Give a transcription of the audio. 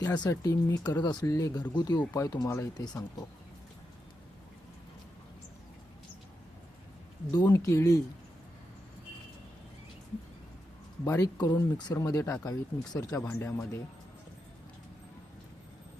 त्यासाठी मी करत असलेले घरगुती उपाय तुम्हाला इथे सांगतो. 2 केळी बारीक करून मिक्सरमध्ये टाकावीत, मिक्सरच्या भांड्यामध्ये.